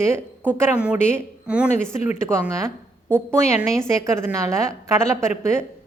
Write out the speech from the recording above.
குக்கரை மூடி 3 விசில் விட்டுக்கோங்க. உப்பும் எண்ணெயும் சேர்க்கறதுனால கடலைப்பருப்பு.